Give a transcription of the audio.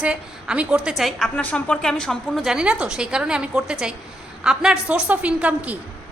আমি করতে চাই, আপনার সম্পর্কে আমি সম্পূর্ণ জানি না, তো সেই কারণে আমি করতে চাই। আপনার source of income কি?